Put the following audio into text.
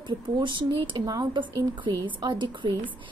Proportionate amount of increase or decrease.